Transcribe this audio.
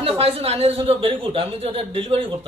আপনি পাইছেন আনিয়ে দিয়েছেন তো ভেরি গুড, আমি তো এটা ডেলিভারি করতাম।